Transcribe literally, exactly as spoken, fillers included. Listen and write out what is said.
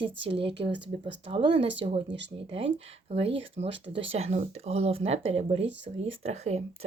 Ці цілі, які ви собі поставили на сьогоднішній день, ви їх зможете досягнути. Головне, переборіть свої страхи. Це